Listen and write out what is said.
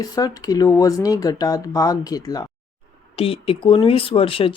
63 kilo वजनी गटात भाग घेतला. ती 19 वर्षाची.